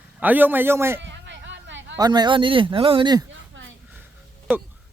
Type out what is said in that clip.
เอายกใหม่ยกใหม่ อ้อนใหม่อ้อนดีดินั่งลงดี